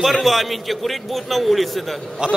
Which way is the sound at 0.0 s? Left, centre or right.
Centre.